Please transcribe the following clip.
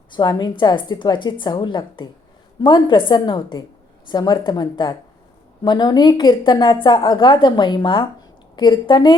स्वामींच्या अस्तित्वाची चाहूल लागते, मन प्रसन्न होते. समर्थ म्हणतात, म्हणून कीर्तनाचा अगाध महिमा, कीर्तने.